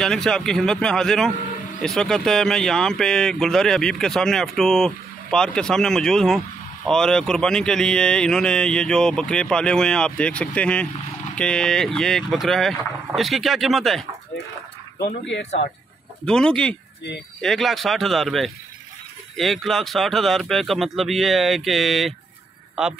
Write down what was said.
जानिब से आपकी खिदमत में हाज़िर हूँ। इस वक्त मैं यहाँ पे गुलजार हबीब के सामने F2 park के सामने मौजूद हूँ और क़ुरबानी के लिए इन्होंने ये जो बकरे पाले हुए हैं, आप देख सकते हैं कि ये एक बकरा है। इसकी क्या कीमत है? दोनों की 1.60। दोनों की 1,60,000 रुपये। 1,60,000 रुपये का मतलब ये है कि आप।